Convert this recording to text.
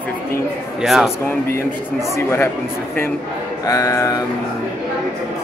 15. Yeah. So it's going to be interesting to see what happens with him.